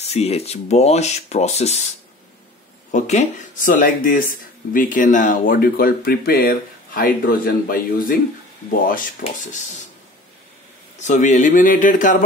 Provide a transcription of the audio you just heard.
Bosch process. Okay, so like this we can what do you call prepare hydrogen by using Bosch process. So we eliminated carbon.